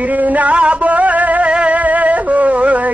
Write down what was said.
نابۆ.